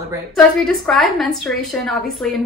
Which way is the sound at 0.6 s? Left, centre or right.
Centre.